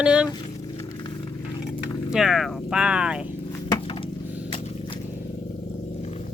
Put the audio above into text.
หนึ่ง อ้าวไป